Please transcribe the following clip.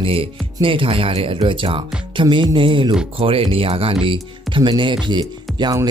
နဲ့နှဲထားရတဲ့အတွက်ကြောင့် ထမင်းနှဲလို့ခေါ်တဲ့နေရာကနေ ထမနဲအဖြစ်ပြောင်းလဲ။